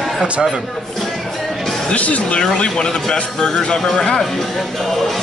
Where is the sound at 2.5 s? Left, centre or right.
Left.